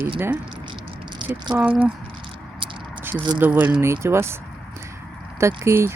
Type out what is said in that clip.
Вийде. Цікаво. Чи задовольнить вас такий.